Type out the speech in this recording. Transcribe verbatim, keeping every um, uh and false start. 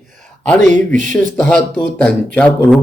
आणि विशेषतः तो त्यांच्याबरोबर.